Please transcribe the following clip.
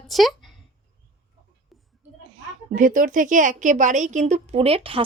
ভেতর থেকে একেবারেই কিন্তু পুড়ে ঠাসা।